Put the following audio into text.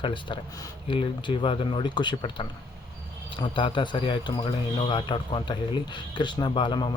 ಕಳಿಸ್ತಾರೆ. ಇಲ್ಲಿ ಜೀವ ಅದನ್ನು ನೋಡಿ ಖುಷಿ ಪಡ್ತಾನೆ. ತಾತ ಸರಿ ಆಯಿತು ಮಗಳೇ, ನೀನೋಗಿ ಆಟ ಆಡ್ಕೊ ಅಂತ ಹೇಳಿ ಕೃಷ್ಣ ಬಾಲಮಾಮ.